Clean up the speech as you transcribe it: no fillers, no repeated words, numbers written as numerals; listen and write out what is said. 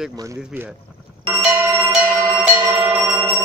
एक मंदिर भी है।